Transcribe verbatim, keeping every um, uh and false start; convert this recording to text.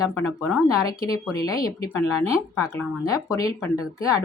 தான் பண்ண போகிறோம். இந்த அரைக்கீரை பொரியலை எப்படி பண்ணலான்னு பார்க்கலாம் வாங்க. பொரியல் பண்ணுறதுக்கு அடுப்பு.